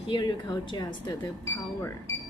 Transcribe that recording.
Here you can adjust the power.